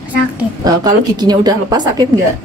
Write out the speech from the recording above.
Sakit. Kalau giginya udah lepas sakit nggak?